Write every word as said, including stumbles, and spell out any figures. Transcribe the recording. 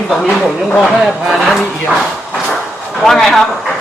สองมิลผมยังพอให้อภัยนะนี่เอียง ว่าไงครับ